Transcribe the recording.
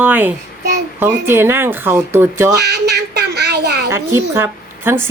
อย ของเจ๊นางเข้าตัวเจาะ อัดคลิปครับ ทั้ง